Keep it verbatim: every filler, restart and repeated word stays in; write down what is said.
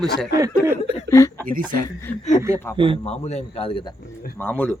Sir, ఇది sir అంటే పాప ఆయన మామూలు ఏమి కాదు కదా, మామూలు.